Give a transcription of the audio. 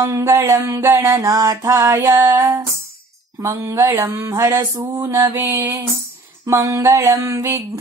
मङ्गलं गणनाथाय मङ्गलं हरसूनवे मङ्गलं.